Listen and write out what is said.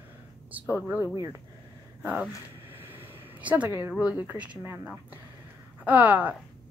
It's spelled really weird. He sounds like a really good Christian man, though.